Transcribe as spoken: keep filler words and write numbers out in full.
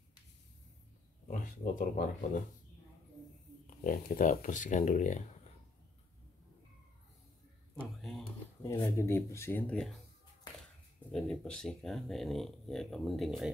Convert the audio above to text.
Wah, kotor parah banget. Ya, kita bersihkan dulu ya. Oke, ini lagi dibersihin tuh ya. Udah dibersihkan, nah ini ya agak mending lah ya.